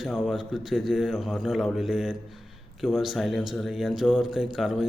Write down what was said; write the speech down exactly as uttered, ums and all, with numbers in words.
आवाजाचे जे हॉर्न लावलेले आहेत किंवा सायलेन्सर आहे, यांच्यावर काही कारवाई.